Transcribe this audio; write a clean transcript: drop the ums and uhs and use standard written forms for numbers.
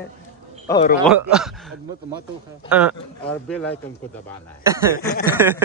और bell icon को दबाना है।